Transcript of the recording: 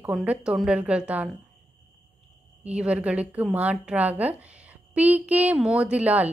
கொண்ட தொண்டர்கள்தான். இவர்களுக்கு மாற்றாக PK Motilal.